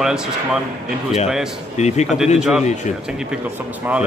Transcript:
Else has come on into his place. Did he pick up an injury? I think he picked up something small.